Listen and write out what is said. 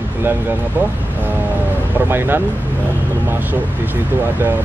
Gelanggang permainan, ya, termasuk di situ ada